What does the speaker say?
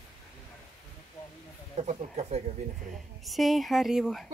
Ho fatto il caffè che viene freddo. Sì, arrivo.